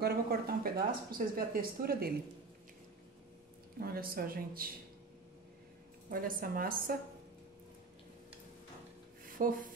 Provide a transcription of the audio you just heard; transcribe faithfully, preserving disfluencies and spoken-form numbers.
Agora eu vou cortar um pedaço para vocês verem a textura dele. Olha só, gente. Olha essa massa. Fofinha.